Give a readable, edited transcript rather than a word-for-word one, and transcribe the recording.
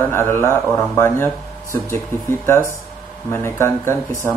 Adalah orang banyak, subjektivitas, menekankan kesamaan.